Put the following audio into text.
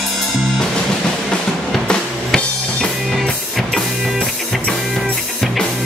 (no speech)